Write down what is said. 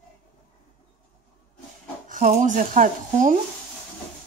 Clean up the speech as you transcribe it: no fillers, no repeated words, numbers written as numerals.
חרוז אחד חום.